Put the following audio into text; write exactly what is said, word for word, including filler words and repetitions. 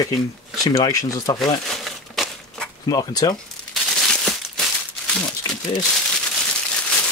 Checking simulations and stuff like that, from what I can tell. Right, let's get this.